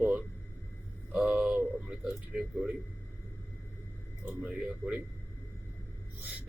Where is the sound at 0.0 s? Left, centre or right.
Right.